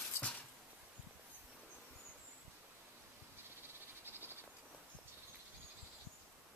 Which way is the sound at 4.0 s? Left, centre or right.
Right.